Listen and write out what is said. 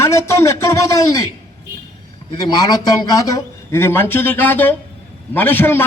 మానవత్వం ఎక్కడ పోతా ఉంది? ఇది మానవత్వం కాదు, ఇది మంచిది కాదు. మనుషులు.